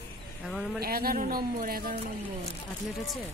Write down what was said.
11 নম্বর। 11 নম্বর, 11 নম্বর। Athlete আছে।